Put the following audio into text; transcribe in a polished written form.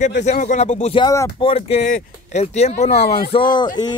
Empecemos con la pupuseada porque el tiempo nos avanzó y